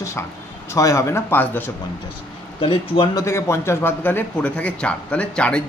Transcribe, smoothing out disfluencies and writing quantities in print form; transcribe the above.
60, 6 হবে না, 5 10-এ 50। তাহলে 54 থেকে 50 বাদ গেলে পড়ে থাকে 4। তাহলে 4-এর।